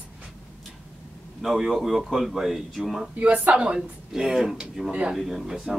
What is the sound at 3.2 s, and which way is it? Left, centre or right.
Speech, right.